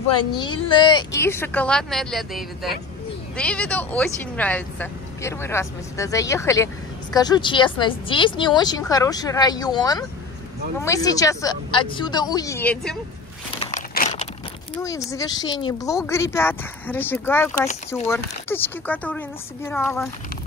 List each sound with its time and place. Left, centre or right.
0.3 s a woman's voice: centre
13.6 s biting: centre
14.8 s speech: centre